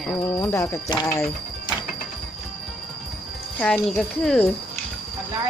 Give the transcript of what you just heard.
โอ้ ดาวกระจาย ค่ะ นี่ก็คือ